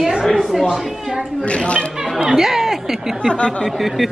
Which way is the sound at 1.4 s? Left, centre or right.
Left.